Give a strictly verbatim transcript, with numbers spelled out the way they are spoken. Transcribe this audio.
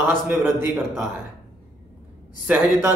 साहस में वृद्धि करता है, सहजता।